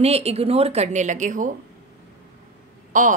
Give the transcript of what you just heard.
उन्हें इग्नोर करने लगे हो। और।